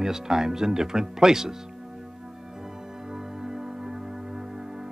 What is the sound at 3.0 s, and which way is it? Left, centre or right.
Music, centre.